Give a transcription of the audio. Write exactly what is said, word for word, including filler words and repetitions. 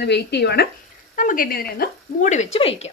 Wait ചെയ്യുവാണ്. നമുക്ക് ഇനി ഇതിനെ ഒന്ന് മൂടി വെച്ച് വേവിക്കാം.